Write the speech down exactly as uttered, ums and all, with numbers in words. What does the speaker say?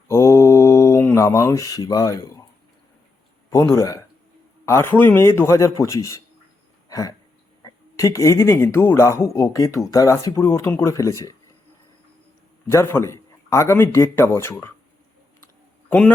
ওং নমঃ শিবায়। বন্ধুরা, আঠেরোই মে দু হাজার পঁচিশ, হ্যাঁ, ঠিক এই দিনে কিন্তু রাহু ও কেতু তার রাশি পরিবর্তন করে ফেলেছে, যার ফলে আগামী দেড়টা বছর কন্যা।